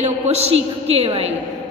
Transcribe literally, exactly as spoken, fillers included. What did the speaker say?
લોકો શીખ કહેવાય.